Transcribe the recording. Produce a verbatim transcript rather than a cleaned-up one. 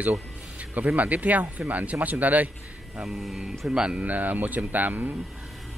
Rồi. Còn phiên bản tiếp theo, phiên bản trước mắt chúng ta đây, um, phiên bản một chấm tám.